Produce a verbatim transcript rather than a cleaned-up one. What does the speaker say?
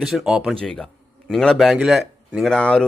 Application open ചെയ്യുക. നിങ്ങളുടെ ബാങ്കിലെ നിങ്ങളുടെ ആ ഒരു